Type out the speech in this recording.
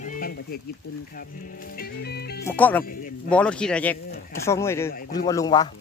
ฟังประเทศญี่ปุ่นครับ มะกอกน่ะ บ่รถคิดอะแจ็ค จะสองหน่วยเด้อ กูลืมเอาลงวะ